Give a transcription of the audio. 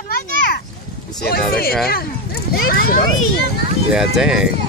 Right there. You see another crab? Yeah, dang.